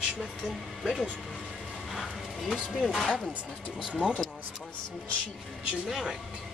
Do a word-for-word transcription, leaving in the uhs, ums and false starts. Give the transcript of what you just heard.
Smith in Middlesbrough. It used to be an Evans lift, it was modernised by some cheap generic.